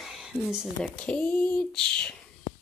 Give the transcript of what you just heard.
And this is their cage.